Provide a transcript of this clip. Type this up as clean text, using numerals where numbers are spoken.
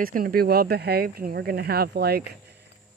It's going to be well behaved, and we're going to have like